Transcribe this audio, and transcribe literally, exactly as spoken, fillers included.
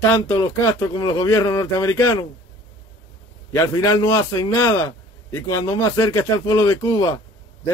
Tanto los Castro como los gobiernos norteamericanos. Y al final no hacen nada. Y cuando más cerca está el pueblo de Cuba,